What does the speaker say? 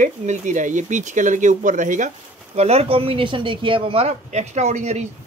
मिलती रहे। ये पीच कलर के ऊपर रहेगा। कलर कॉम्बिनेशन देखिए आप हमारा एक्स्ट्रा ऑर्डिनरी।